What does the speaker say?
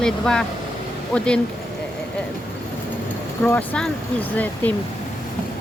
Два, один круасан із тим.